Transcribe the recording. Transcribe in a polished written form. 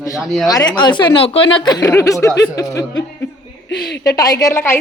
आणि अरे, असं नको ना करू. नको करू असं. त्या टायगरला काही.